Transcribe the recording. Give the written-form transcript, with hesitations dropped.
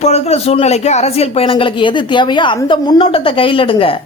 இப்போ இருக்கிற சூழ்நிலைக்கு அரசியல் பயணங்களுக்கு எது தேவையோ அந்த முன்னோட்டத்தை கையில் எடுங்க.